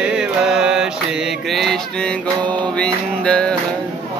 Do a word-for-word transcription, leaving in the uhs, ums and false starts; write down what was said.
Shri Krishna Govind.